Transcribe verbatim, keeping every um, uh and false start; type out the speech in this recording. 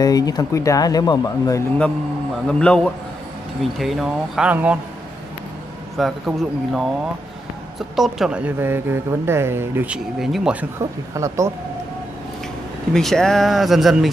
Như thằng quy đá nếu mà mọi người ngâm ngâm lâu á, thì mình thấy nó khá là ngon và cái công dụng thì nó rất tốt cho lại về cái, cái vấn đề điều trị về nhức mỏi xương khớp thì khá là tốt. Thì mình sẽ dần dần mình.